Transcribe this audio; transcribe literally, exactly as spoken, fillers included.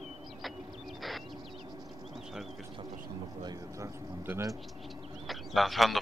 Vamos a ver qué está pasando por ahí detrás. Mantener. Lanzando.